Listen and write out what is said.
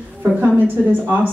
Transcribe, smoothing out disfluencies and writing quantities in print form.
For coming to this awesome.